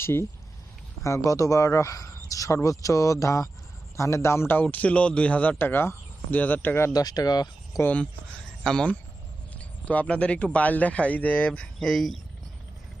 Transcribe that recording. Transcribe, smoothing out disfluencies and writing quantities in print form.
গতবার সর্বোচ্চ ধানের দামটা উঠছিল 2000 টাকা, 2000 টাকার 10 টাকা কম এমন। তো আপনাদের একটু বাইল দেখাই যে এই।